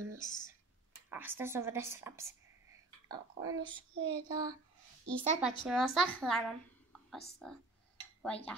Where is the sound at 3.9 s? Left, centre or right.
Right.